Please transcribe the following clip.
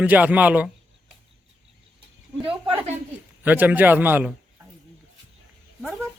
ચમચી હાથમાં હાલો. જવું પડે. હવે ચમચી હાથમાં હાલો. બરોબર.